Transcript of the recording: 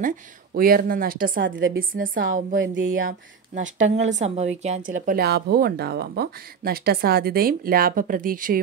ഉയർന്ന നഷ്ടസാധ്യത. ബിസിനസ് ആവുമ്പോൾ എന്ത് ചെയ്യാം? നഷ്ടങ്ങൾ സംഭവിക്കാം, ചിലപ്പോൾ ലാഭവും ഉണ്ടാവാം. അപ്പോൾ നഷ്ടസാധ്യതയും ലാഭപ്രതീക്ഷയും.